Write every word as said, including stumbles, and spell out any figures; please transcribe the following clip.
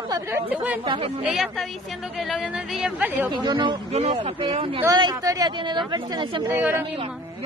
Aproveche, bueno. Ella está diciendo que el audio no es de ella, es válido. Yo no, yo no sapeo ni Toda la historia tiene dos versiones, siempre digo lo mismo.